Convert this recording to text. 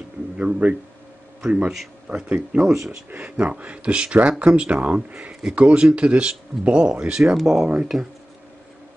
Everybody pretty much, I think, knows this. Now, the strap comes down. It goes into this ball. You see that ball right there?